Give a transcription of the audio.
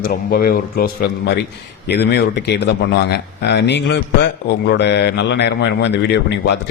ரொம்பவே ஒரு close friend மாதிரி எதுவுமே அவர்கிட்ட கேட்டு தான் பண்ணுவாங்க. நீங்களும் இப்போ உங்களோட நல்ல நேரமாக என்னமோ இந்த வீடியோ பண்ணி பார்த்துட்டு.